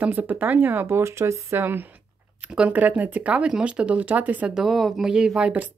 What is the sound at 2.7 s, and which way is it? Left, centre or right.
Speech, right.